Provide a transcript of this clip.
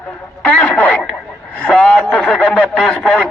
30 point, 7 second 30 point.